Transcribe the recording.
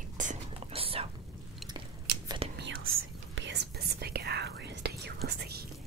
So, for the meals, it will be a specific hours that you will see.